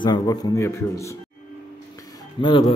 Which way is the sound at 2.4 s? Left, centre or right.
Left.